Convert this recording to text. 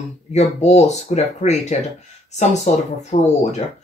Your boss could have created some sort of a fraud.